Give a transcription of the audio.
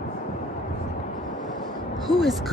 Who is